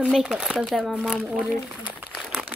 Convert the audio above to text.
Makeup stuff that my mom ordered.